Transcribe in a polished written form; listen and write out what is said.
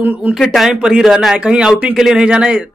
उनके टाइम पर ही रहना है, कहीं आउटिंग के लिए नहीं जाना है।